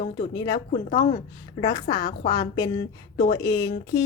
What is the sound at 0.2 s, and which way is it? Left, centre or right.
A woman's voice, centre.